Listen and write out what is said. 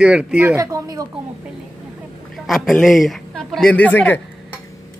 Divertida. Más que conmigo como pelea. Ah, pelea. Bien dicen que.